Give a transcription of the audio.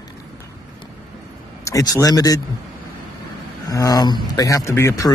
It's limited. They have to be approved.